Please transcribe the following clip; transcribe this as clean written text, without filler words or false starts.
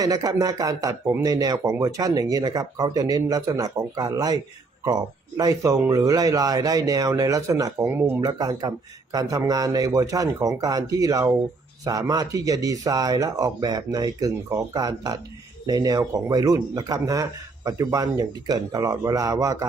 นะครับนะการตัดผมในแนวของเวอร์ชั่นอย่างนี้นะครับเขาจะเน้นลักษณะของการไล่กรอบไล่ทรงหรือไล่ลายไล่แนวในลักษณะของมุมและการทำงานในเวอร์ชั่นของการที่เราสามารถที่จะดีไซน์และออกแบบในกึ่งของการตัดในแนวของวัยรุ่นนะครับนะฮะปัจจุบันอย่างที่เกริ่นตลอดเวลาว่าการ